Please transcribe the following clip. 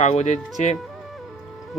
কাগজের যে।